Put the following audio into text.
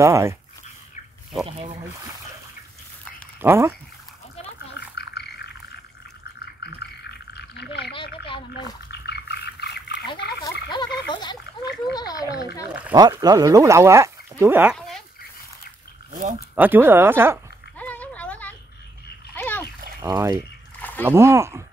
Đó rồi. Đó đó. Đó, đó là lú đầu hả? Chuối hả? Đó chuối rồi đó sao? Rồi. Lụm.